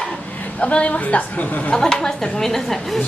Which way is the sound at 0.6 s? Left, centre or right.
Left.